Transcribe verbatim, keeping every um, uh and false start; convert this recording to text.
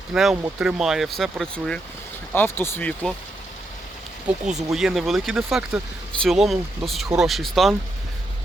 Пневмо тримає, все працює. Автосвітло. По кузову є невеликі дефекти, в цілому досить хороший стан.